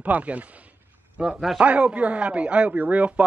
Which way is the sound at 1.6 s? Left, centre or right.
Right.